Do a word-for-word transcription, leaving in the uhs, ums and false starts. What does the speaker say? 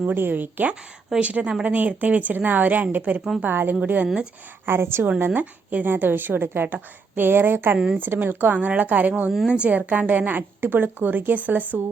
കൂടി ഒഴിക്കുക. ഒഴിച്ചിട്ട് നമ്മുടെ നേരത്തെ വെച്ചിരുന്ന ആ ഒരു അണ്ടിപ്പരിപ്പും പാലും കൂടി ഒന്ന് അരച്ച് കൊണ്ടുവന്ന് ഇതിനകത്ത് ഒഴിച്ചു കൊടുക്കുക കേട്ടോ. വേറെ കണ്ടൻസ്ഡ് മിൽക്കോ അങ്ങനെയുള്ള കാര്യങ്ങളൊന്നും ചേർക്കാണ്ട് തന്നെ അടിപൊളി കുറുകിയ.